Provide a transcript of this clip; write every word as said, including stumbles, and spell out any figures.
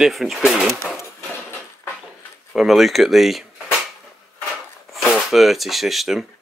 Difference being, when we look at the four thirty system,